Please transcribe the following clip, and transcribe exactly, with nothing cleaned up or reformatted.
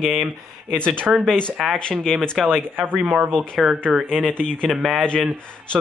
Game. It's a turn-based action game. It's got like every Marvel character in it that you can imagine. So